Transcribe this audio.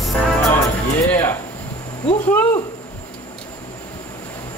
Oh yeah! Woohoo!